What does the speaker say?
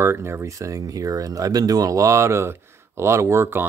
And everything here, and I've been doing a lot of work on.